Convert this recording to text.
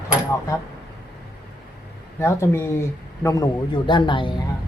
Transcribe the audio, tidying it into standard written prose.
ถอดออกครับ แล้วจะมีนมหนูอยู่ด้านในนะฮะ